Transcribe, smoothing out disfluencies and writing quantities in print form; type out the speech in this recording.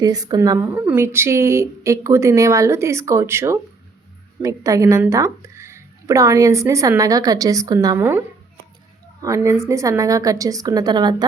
తీసుకుందాము. మిర్చి ఎక్కువ తినేవాళ్ళు తీసుకోవచ్చు, మీకు తగినంత. ఇప్పుడు ఆనియన్స్ని సన్నగా కట్ చేసుకుందాము. ఆనియన్స్ని సన్నగా కట్ చేసుకున్న తర్వాత.